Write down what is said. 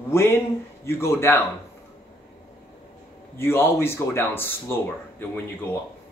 When you go down, you always go down slower than when you go up.